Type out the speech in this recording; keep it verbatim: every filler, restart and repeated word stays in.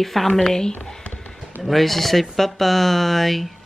Family. Rosie, say bye-bye.